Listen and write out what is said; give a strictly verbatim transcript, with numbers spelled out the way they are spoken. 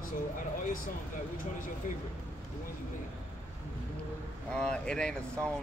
So out of all your songs, like which one is your favorite? The ones you made. Uh, it ain't a song.